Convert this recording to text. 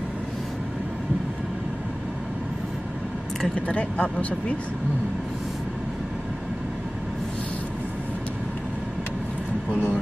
Kan kita tarik out of service.